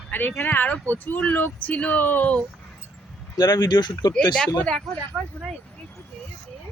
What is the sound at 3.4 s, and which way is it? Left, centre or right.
Speech, left.